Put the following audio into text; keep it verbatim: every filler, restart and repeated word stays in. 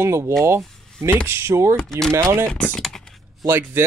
On the wall, make sure you mount it like this.